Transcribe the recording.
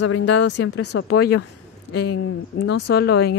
Ha brindado siempre su apoyo, no solo en